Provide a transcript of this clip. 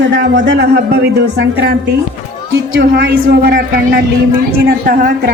ಮೊದಲ ಹಬ್ಬವಿದು ಸಂಕ್ರಾಂತಿ. ಕಿಚ್ಚು ಹಾಯಿಸುವವರ ಕಣ್ಣಲ್ಲಿ ಮಿಂಚಿನಂತಹ.